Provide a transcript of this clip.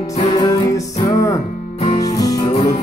Tell you, son, she sure.